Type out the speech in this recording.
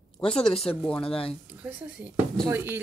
Questa deve essere buona, dai. Questa sì. Poi.